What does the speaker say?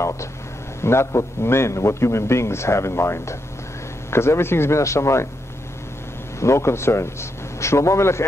Not what men, what human beings have in mind. Because everything's min hashamayim. No concerns. Shlomo Melech.